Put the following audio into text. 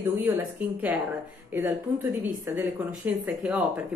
Io la skincare e dal punto di vista delle conoscenze che ho, perché